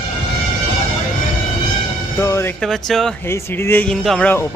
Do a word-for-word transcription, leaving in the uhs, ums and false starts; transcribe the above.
তো দেখতে পাচ্ছ, এই সিঁড়ি দিয়ে কিন্তু আমরা।